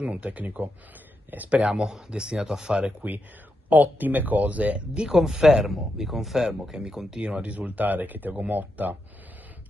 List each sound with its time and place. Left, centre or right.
0.0 s speech: right
1.5 s speech: centre
3.0 s speech: right